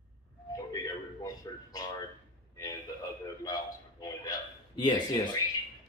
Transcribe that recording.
Okay, you got refund credit card, and the other amounts are going down. Yes.